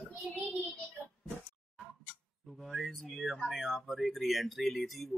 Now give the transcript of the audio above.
तो गाइस ये हमने यहाँ पर एक री एंट्री ली थी।